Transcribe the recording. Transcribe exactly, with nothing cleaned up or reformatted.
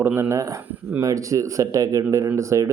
തന്നെ മേടിച്ച് സെറ്റാക്കിയിട്ടുണ്ട് രണ്ട് സൈഡ്.